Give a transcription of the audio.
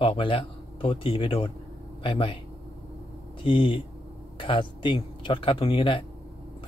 ออกไปแล้ว โทษทีไปโดน ไปใหม่ ที่ casting shortcut ตรงนี้ก็ได้